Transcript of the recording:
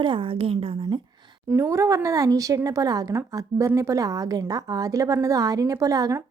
പോലെ ആകേണ്ടെന്നാണ്. നൂറ പറഞ്ഞത് അനീഷേട്ടനെ പോലെ ആകണം, അക്ബറിനെ പോലെ ആകണ്ട. ആദില പറഞ്ഞത് ആര്യനെ പോലെ ആകണം.